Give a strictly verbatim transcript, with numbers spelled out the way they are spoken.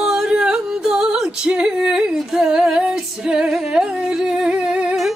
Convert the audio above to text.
Bağrımdaki dertleri.